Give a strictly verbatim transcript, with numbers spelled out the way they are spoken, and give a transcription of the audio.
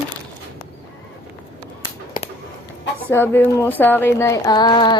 Sabi mo sa akin ay ah,